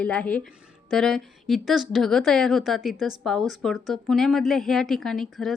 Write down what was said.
आहे. तर इथंच ढगं तयार होतात, इथंच पाऊस पडतो. पुण्यामधल्या ह्या ठिकाणी खरंच.